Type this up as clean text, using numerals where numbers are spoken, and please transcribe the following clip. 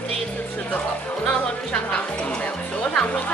第一次吃这个，我那个时候去香港的时候没有吃，我想说。